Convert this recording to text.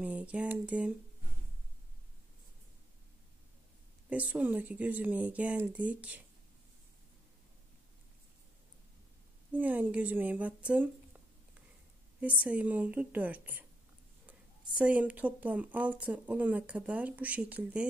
Geldim ve sondaki gözümeye geldik. Yine aynı gözümeye battım ve sayım oldu 4. Sayım toplam 6 olana kadar bu şekilde.